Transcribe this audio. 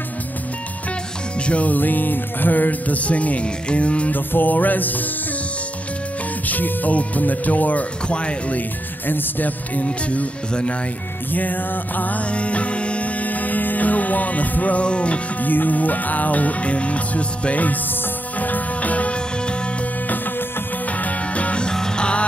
Jolene heard the singing in the forest. She opened the door quietly and stepped into the night. Yeah, I wanna throw you out into space.